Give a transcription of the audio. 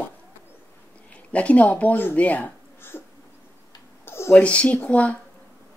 Lakini our boys there walishikwa.